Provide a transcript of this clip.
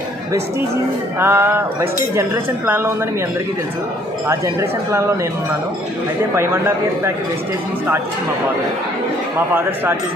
Vestige generation ప్లాన్లో ఉందని మీ అందరికీ తెలుసు. ఆ జనరేషన్ ప్లాన్లో నేనున్నాను. అయితే 5.5 ఇయర్స్ బ్యాక్ వెస్టీజ్ని స్టార్ట్ చేసింది మా ఫాదర్. స్టార్ట్ చేసిన.